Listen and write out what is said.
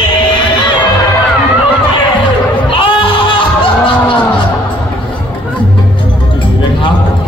นะครับ